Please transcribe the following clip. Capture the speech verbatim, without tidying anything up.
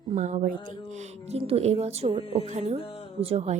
মামা বাড়িতে, কিন্তু এবছর ওখানেও পুজো হয়।